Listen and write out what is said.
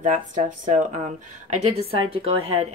That stuff. So I did decide to go ahead.